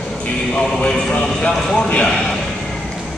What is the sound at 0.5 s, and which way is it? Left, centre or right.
A man's voice, centre.